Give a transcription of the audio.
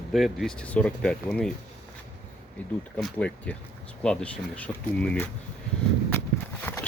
D245. Вони йдуть в комплекті з вкладишами шатунними.